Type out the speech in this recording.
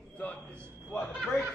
So, well, the brake.